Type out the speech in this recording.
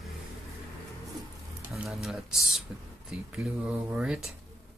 And then let's put the glue over it.